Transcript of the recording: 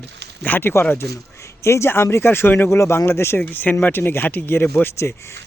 ঘাঁটি করার জন্য। এই যে আমেরিকার সৈন্যগুলো বাংলাদেশের সেন্ট মার্টিনে ঘাঁটি গিয়ে বসছে,